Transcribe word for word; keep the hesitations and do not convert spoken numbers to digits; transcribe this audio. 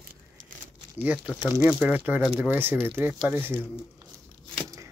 Y estos también, pero estos eran de los S B tres, parece.